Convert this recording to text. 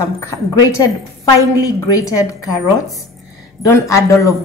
Some finely grated carrots. Don't add all of